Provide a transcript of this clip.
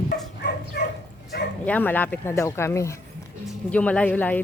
Ayan, malapit na daw kami. Medyo malayo-layo.